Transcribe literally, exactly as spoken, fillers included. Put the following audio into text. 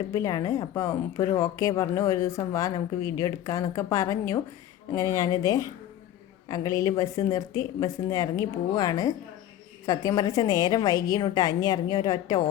ാണ്. അപ്പോൾ മൂപ്പര് ഓക്കെ പറഞ്ഞു, ഒരു ദിവസം വാ നമുക്ക് വീഡിയോ എടുക്കാമെന്നൊക്കെ പറഞ്ഞു. അങ്ങനെ ഞാനിതേ അഗളിയിൽ ബസ് നിർത്തി ബസ്സിൽ നിന്ന് ഇറങ്ങി പോവുകയാണ്. സത്യം പറഞ്ഞാൽ നേരം വൈകിയാണ് കേട്ടോ. അഞ്ഞി ഇറങ്ങി ഒരൊറ്റ.